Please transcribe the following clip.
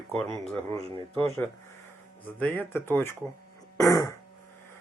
Корм загружений теж. Задаєте точку.